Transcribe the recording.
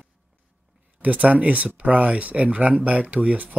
The son is surprised and run back to his